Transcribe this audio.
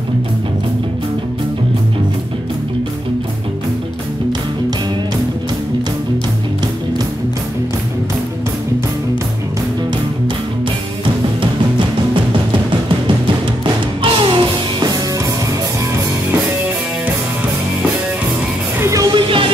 Hey, yo, we got